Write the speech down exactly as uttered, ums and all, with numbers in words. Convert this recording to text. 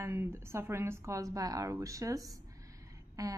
And suffering is caused by our wishes.